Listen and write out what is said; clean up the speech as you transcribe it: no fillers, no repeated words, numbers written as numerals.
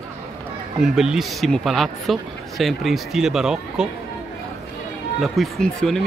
Un bellissimo palazzo, sempre in stile barocco, la cui funzione mi